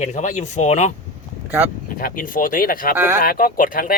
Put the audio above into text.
ห็นคำว่า info เนาะ ครับ นะครับ info ตัวนี้นะครับ อ่า ลูกค้าก็กดครั้งแรก